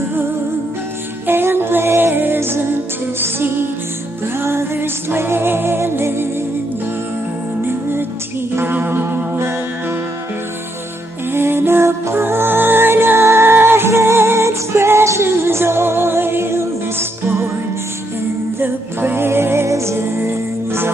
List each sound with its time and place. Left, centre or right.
1.2 s music: right
8.5 s music: right
11.3 s music: right
18.6 s music: right